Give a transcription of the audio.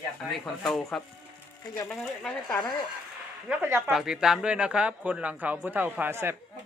อันนี้คนโตครับ ขยับมาทางนี้มาทางตามาทางนี้แล้วขยับไป ฝากติดตามด้วยนะครับ คนหลังเขาผู้เฒ่าพาแซบ